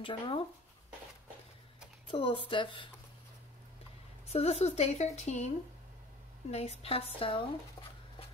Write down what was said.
General. It's a little stiff. So this was day 13. Nice pastel.